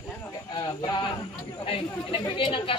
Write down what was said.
Brown, ay, nagbigay ng cash.